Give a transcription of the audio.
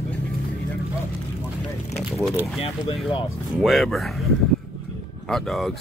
That's a little Gambled and he lost. Weber hot dogs.